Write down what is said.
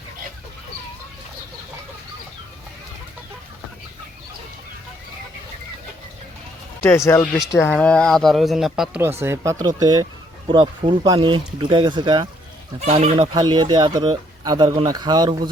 বৃষ্টি এখানে আদারের জন্য পাত্র আছে, এই পাত্রতে পুরা ফুল পানি ঢুকে গেছে গা। পানিগুলো ফালিয়ে দিয়ে আদার গোনা খাওয়ার উপযোগী।